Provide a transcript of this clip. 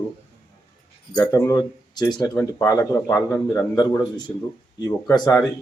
గతంలో చేసినటువంటి పాలకుల పాలనను మీరు అందరూ కూడా చూసిండ్రు. ఈ ఒక్కసారి.